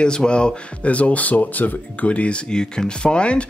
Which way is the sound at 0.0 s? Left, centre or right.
Left.